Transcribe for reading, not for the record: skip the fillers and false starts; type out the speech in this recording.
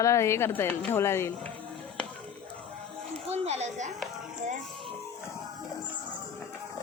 मला हे करता येईल, ढवळायला येईल. कोण झालं का?